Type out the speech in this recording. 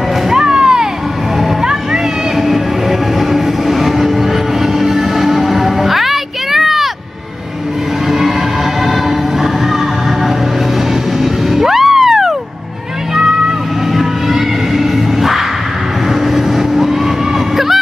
Good. Stop breathe. All right, get her up. Woo! Here we go. Come on.